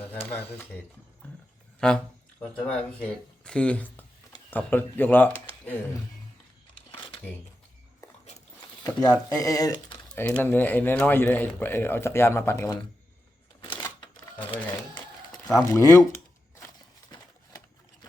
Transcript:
ความสามารถพิเศษ ฮะ ความสามารถพิเศษ คือขับรถยกล้อ เออเก่ง จักรยานไอ้นั่นเนี่ยไอ้น้อยๆอยู่เลยไอ้เอาจักรยานมาปั่นกับมัน เอาไปไหน ตามหูเลี้ยว